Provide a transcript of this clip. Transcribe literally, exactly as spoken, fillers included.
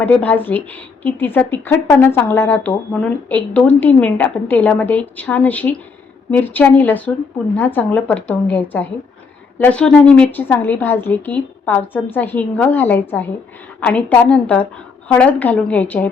मध्ये भाजली की तिचा तिखटपणा चांगला राहतो, म्हणून एक दोन तीन मिनिट आपण तेलामध्ये एक छान अशी मिरची आणि लसूण पुन्हा चांगलं परतवून घ्यायचं आहे. लसूण आणि मिरची चांगली भाजली की पाव चमचा हिंग घालायचा आहे आणि त्यानंतर हळद घालून घ्यायची आहे.